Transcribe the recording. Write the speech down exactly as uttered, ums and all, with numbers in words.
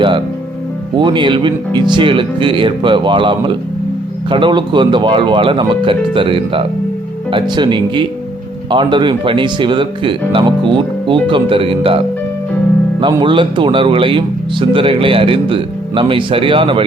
யார் ஊனியல்பின் இச்சைகளுக்கு ஏற்ப வாழாமல் கடவுளுக்கு உகந்த வாழ்வாழ நமக்கு கற்றுத் தருகின்றார். அச்சம் நீங்கி ஆண்டவரின் பணி செய்வதற்கு நமக்கு ஊக்கம் தருகின்றார். நம் உள்ளத்து உணர்வுகளையும் சிந்தனைகளையும் அறிந்து நம்மை சரியான வழி.